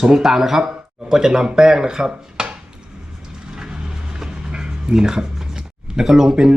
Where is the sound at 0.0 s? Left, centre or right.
Centre.